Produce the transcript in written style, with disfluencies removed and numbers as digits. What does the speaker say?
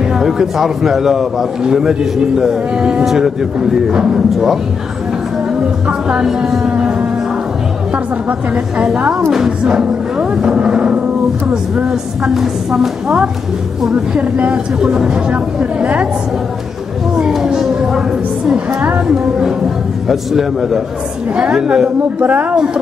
يمكن تعرفنا على بعض النماذج من الانتاجات ديالكم اللي عملتوها. القفطان طرز الرباطي على الآلة والزمرد وطرز بالسقل الصم الحر وبالبرلات، يقولوا الحجر بيرلات والسلهام. هذا السلهام هذا السلهام هذا مبرة.